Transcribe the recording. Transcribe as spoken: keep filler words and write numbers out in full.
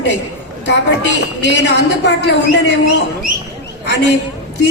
ఉంటాయి. కాబట్టి నేను అందుబాటులో ఉండనేమో అనే.